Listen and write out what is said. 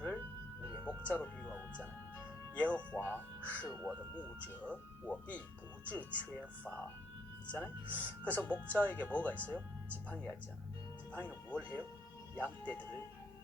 우리의 목자로 비유하고 있잖아요. 耶和华是我的牧者，我必不致缺乏. 있잖아요. 그래서 목자에게 뭐가 있어요? 지팡이가 있잖아요. 지팡이는 뭘 해요? 양떼들을.